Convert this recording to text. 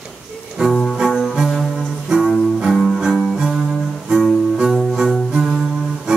(no speech)